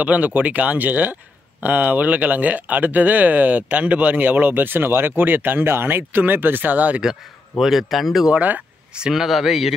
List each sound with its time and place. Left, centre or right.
0.0 s speech: right
7.0 s speech: centre
8.3 s speech: right
9.1 s speech: centre